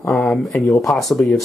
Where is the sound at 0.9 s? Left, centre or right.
Centre.